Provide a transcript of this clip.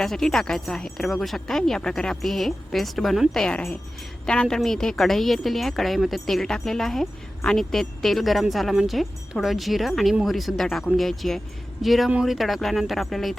त्यासाठी टाकायचं आहे. तर बघू शकता, या प्रकारे आपली हे पेस्ट बनवून तयार आहे. त्यानंतर मी इथे कढई घेतलेली आहे. कढईमध्ये तेल टाकलेलं आहे आणि ते तेल गरम झालं म्हणजे थोडं जिरं आणि मोहरीसुद्धा टाकून घ्यायची आहे. जिरं मोहरी तडकल्यानंतर आपल्याला इथे